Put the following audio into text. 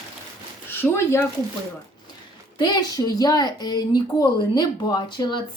Що я купила? Те, що я ніколи не бачила.